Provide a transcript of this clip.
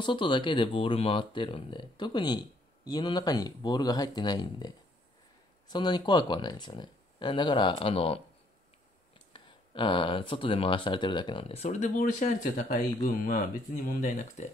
外だけでボール回ってるんで、特に家の中にボールが入ってないんで、そんなに怖くはないんですよね。だから、外で回されてるだけなんで、それでボール支配率が高い分は別に問題なくて。